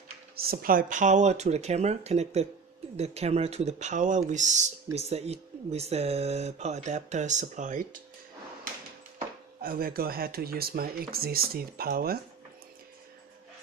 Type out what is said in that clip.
Supply power to the camera. Connect the camera to the power with the power adapter supplied. I will go ahead to use my existing power.